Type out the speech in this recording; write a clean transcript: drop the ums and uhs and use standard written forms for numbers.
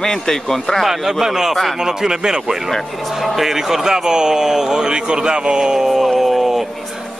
Il contrario. Ma ormai non affermano più nemmeno quello. E ricordavo.